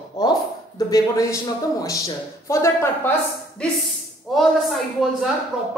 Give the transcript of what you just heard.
of the vaporization of the moisture. For that purpose, this all the side walls are properly.